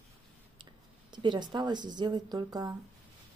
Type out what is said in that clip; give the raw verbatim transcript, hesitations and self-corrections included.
Теперь осталось сделать только.